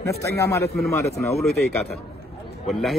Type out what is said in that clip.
ነፍጠኛ ማለት ምን ማለት ነው ብሎ ይጠይቃታል። ወላሂ።